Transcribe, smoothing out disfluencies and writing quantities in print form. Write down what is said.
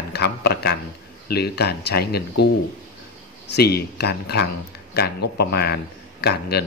ค้ำประกัน หรือการใช้เงินกู้ 4. การคลัง การงบประมาณ การเงิน